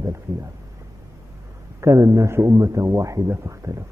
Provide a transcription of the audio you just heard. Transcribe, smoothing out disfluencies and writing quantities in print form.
الخلاف. كان الناس أمة واحدة فاختلفوا.